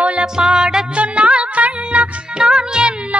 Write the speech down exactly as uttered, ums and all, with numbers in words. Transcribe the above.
பாடச் சொன்னால் கண்ணா நான் என்ன?